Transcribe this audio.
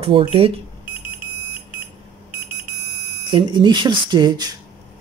Voltage in initial stage.